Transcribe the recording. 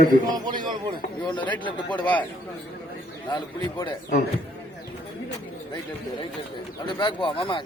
போடு, போடு. இங்க ஒன்று ரைட் லெஃப்ட் போடு, வா. நாலு புள்ளி போடு. Right left, right left. அப்படியே பேக் போ மாமா.